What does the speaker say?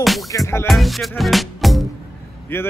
वो क्या ठहला है, क्या ठहला है? ये।